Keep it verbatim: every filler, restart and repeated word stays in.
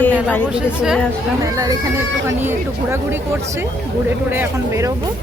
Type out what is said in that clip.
মেলা বসেছে, মেলার এখানে একটুখানি একটু ঘোরাঘুরি করছি, ঘুরে টুরে এখন বেরোবো।